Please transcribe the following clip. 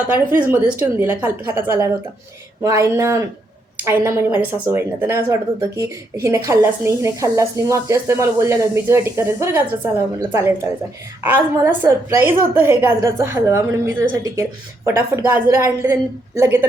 होता आणि फ्रीजमध्येच ठेवून दिला, खाताच आला नव्हता. मग आईंना म्हणजे माझ्या सासूबाईंना, त्यांना असं वाटत होतं की हिने खाल्लाच नाही, हिने खाल्लाच नाही. मागच्या वेळेस तर मला बोलल्या, मी तुझ्यासाठी करेल बरं गाजराचा हलवा. म्हटलं चालेल चालेल चालेल. आज मला सरप्राईज होतं हे गाजराचा हलवा, म्हणून मी तुझ्यासाठी केलं. फटाफट गाजरं आणले त्यांनी लगेच.